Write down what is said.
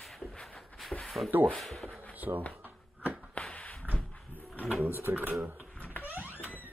Front door. So, yeah, let's take a